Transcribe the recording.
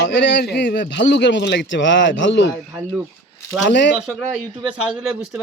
এটা আর কি ভাল্লুকের মতন লাগছে ভাই, ভাল্লুক। ভাল্লুক। তাহলে? দর্শকরা ইউটিউবে সার্চ দিলে বুঝতে।